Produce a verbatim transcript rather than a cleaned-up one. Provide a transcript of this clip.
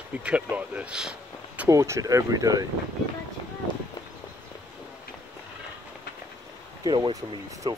Be kept like this, tortured every day. Get away from me, you filthy.